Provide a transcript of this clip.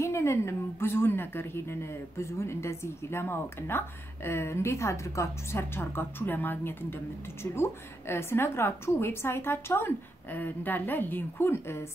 ይህንን ብዙውን ነገር ይህንን ብዙውን እንደዚህ ለማወቅና እንዴት አድርጋችሁ search አድርጋችሁ ለማግኘት እንደምትችሉ ስነግራችሁ website ኣቸውን እንዳለ link ኡን።